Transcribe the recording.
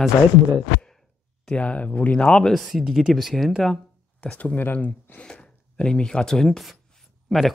Seite, wo die Narbe ist, die geht hier bis hier hinter. Das tut mir dann, wenn ich mich gerade so hin, na, der